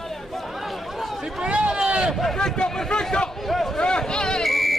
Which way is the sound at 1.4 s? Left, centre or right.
Right.